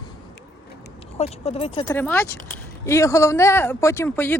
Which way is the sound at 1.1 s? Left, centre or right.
Left.